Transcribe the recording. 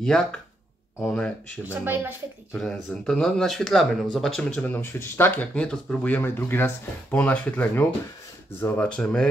Jak one się będą Trzeba je naświetlić. Prezentować. No naświetlamy, no zobaczymy, czy będą świecić tak, jak nie, to spróbujemy drugi raz po naświetleniu. Zobaczymy.